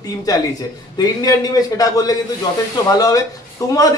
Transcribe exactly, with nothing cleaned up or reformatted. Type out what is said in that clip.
Team চালিয়েছে। তো Indian টিমে সেটা করলে কিন্তু যথেষ্ট ভালো হবে। তোমাদের।